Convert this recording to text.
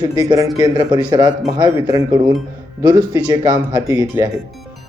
शुद्धीकरण केंद्र परिसरात महावितरणकडून दुरुस्तीचे काम हाती घेतले आहे.